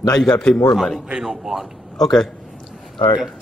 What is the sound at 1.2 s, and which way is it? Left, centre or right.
Speech, centre.